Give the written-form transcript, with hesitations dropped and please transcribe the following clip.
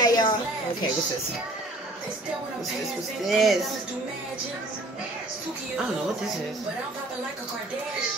Y'all. Okay, what's this? What's this? What's this? I don't know what this is.